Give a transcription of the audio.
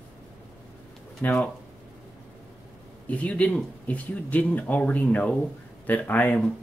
Now, if you didn't already know that I am